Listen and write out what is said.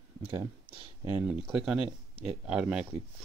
Okay, and when you click on it, it automatically